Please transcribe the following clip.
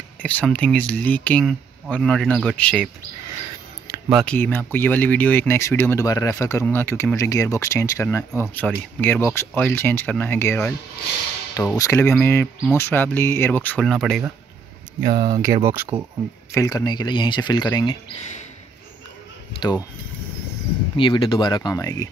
if something is leaking और not in a good shape. बाकी मैं आपको ये वाली वीडियो एक नेक्स्ट वीडियो में दोबारा रेफ़र करूँगा, क्योंकि मुझे gear box change करना है, ओह sorry, gear box oil change करना है, गियर ऑयल। तो उसके लिए भी हमें most probably air box खोलना पड़ेगा गियर बॉक्स को फिल करने के लिए, यहीं से फिल करेंगे। तो ये वीडियो दोबारा काम आएगी।